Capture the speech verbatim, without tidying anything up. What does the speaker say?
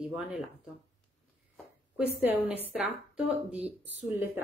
Anelato. Questo è un estratto di Sulle